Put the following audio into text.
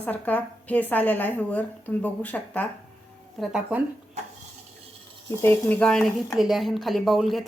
सारखा फेस आलेला आहे वर, तुम्ही बघू शकता. तर आता आपण इथे एक मी गाळणी घेतलेली आहे आणि खाली बाऊल घेतला.